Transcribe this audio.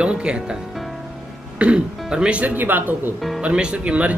क्यों कहता है? परमेश्वर की बातों को, परमेश्वर की मर्जी।